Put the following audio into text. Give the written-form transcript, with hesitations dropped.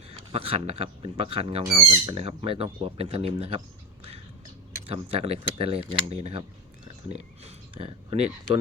ปลั๊กขันนะครับ เป็นปลั๊กขันเงาๆกันไปนะครับ ไม่ต้องกลัวเป็นสนิมนะครับ ทำจากเหล็กสแตนเลสอย่างดีนะครับตัวนี้